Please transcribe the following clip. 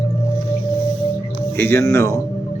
এই জন্য।